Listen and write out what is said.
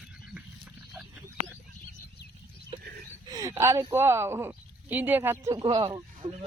আরে কও, কি দিয়ে খাচ্ছ কও?